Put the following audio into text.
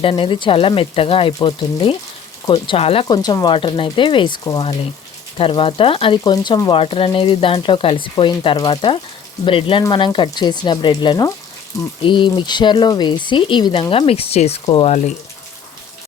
అనేది చాలా మెత్తగా అయిపోతుంది. చాలా కొంచెం వాటర్ని అయితే వేసుకోవాలి. తర్వాత అది కొంచెం వాటర్ అనేది దాంట్లో కలిసిపోయిన తర్వాత బ్రెడ్లను మనం కట్ చేసిన బ్రెడ్లను ఈ మిక్చర్లో వేసి ఈ విధంగా మిక్స్ చేసుకోవాలి.